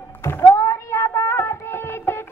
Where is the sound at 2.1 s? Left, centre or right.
Left.